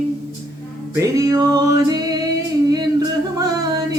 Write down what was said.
പെരിയോനേ N റഹ്മാനേ.